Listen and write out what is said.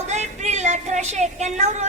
14 April 1891.